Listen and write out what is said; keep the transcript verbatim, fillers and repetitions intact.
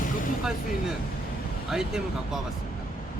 극복할 수 있는 아이템을 갖고 와봤습니다.